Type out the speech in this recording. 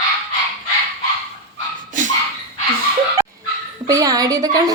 അപ്പോൾ ഈ ആഡ് ചെയ്ത.